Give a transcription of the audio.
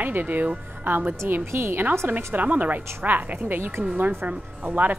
I need to do with DMP, and also to make sure that I'm on the right track. I think that you can learn from a lot of